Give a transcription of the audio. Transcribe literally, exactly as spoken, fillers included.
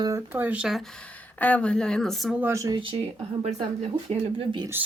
Той же Eveline зволожуючий бальзам для губ я люблю більше.